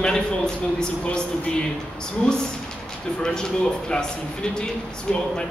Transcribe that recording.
Manifolds will be supposed to be smooth, differentiable of class C infinity throughout.